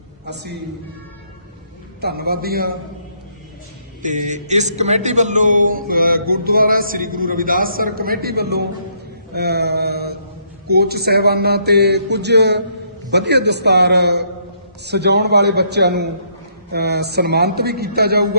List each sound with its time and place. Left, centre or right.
2.0 s a man's voice: right
4.0 s a man's voice: centre